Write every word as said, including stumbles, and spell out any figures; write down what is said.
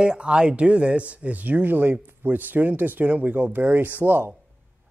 I do this is usually with student to student, we go very slow.